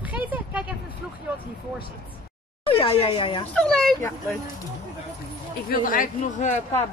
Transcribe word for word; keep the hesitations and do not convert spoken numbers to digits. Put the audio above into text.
Vergeten, kijk even het vlogje wat hiervoor zit. Oh, ja, ja, ja, ja. Is toch leuk? Ja, leuk. Ik wilde eigenlijk nog een paar.